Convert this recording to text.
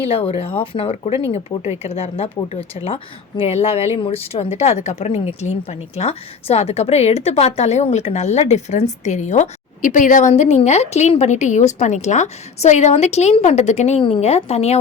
இல்லை ஒரு half an hour கூட நீங்கள் போட்டு வைக்கிறதா இருந்தால் போட்டு வச்சிடலாம். உங்கள் எல்லா வேலையும் முடிச்சுட்டு வந்துட்டு அதுக்கப்புறம் நீங்கள் க்ளீன் பண்ணிக்கலாம். ஸோ அதுக்கப்புறம் எடுத்து பார்த்தாலே உங்களுக்கு நல்ல டிஃப்ரென்ஸ் தெரியும். இப்போ இதை வந்து நீங்கள் க்ளீன் பண்ணிவிட்டு யூஸ் பண்ணிக்கலாம். ஸோ இதை வந்து க்ளீன் பண்ணுறதுக்குன்னு நீங்கள் தனியாக